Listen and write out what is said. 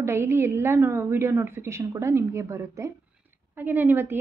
Daily ಎಲ್ಲ video notification ಕೂಡ ನಿಮಗೆ ಬರುತ್ತೆ. ಹಾಗೆ ನಾನು ಇವತ್ತು.